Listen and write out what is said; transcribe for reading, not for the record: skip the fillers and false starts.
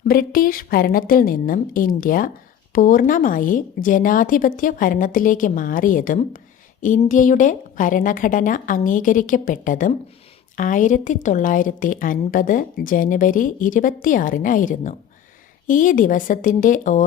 British ഭരണത്തിൽ നിന്നും India പൂർണ്ണമായി ജനാധിപത്യ ഭരണത്തിലേക്ക് മാറിയതും ഇന്ത്യയുടെ ഭരണഘടന അംഗീകരിക്കപ്പെട്ടതും 1950 ജനുവരി 26-നായിരുന്നു. ഈ ദിവസത്തിന്റെ.